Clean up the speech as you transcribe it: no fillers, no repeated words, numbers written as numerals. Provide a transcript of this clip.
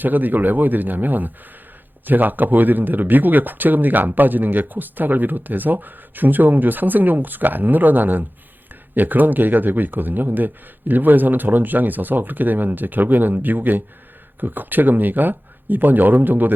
제가 이걸 왜 보여드리냐면 제가 아까 보여드린 대로 미국의 국채금리가 안 빠지는 게 코스닥을 비롯해서 중소형주 상승 종목수가 안 늘어나는 그런 계기가 되고 있거든요. 근데 일부에서는 저런 주장이 있어서 그렇게 되면 이제 결국에는 미국의 그 국채금리가 이번 여름 정도.